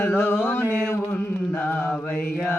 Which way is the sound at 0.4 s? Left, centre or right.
Left.